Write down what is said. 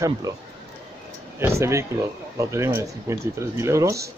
Ejemplo, este vehículo lo tenemos en 53.000 euros.